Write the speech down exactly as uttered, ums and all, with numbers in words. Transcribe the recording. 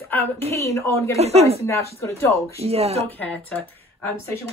Um, keen on getting a Dyson now. She's got a dog. She's Yeah. got dog hair to. Um, so she wants.